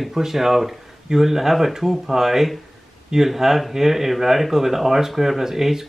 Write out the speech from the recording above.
Push it out. You will have a 2 pi. You'll have here a radical with r squared plus h